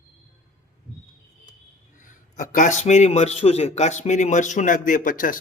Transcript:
આ કાશ્મીરી મરચું છે, કાશ્મીરી મરચું નાખી દઈએ 50.